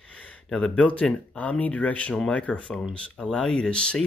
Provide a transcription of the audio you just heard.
Now, the built-in omnidirectional microphones allow you to safely